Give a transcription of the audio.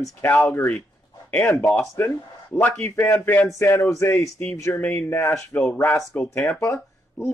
Calgary, and Boston. Lucky Fan Fan San Jose, Steve Germain Nashville, Rascal Tampa.